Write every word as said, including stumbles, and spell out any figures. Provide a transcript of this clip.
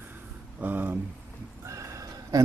Um, and